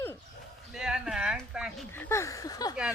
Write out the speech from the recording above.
เรียนหางตัง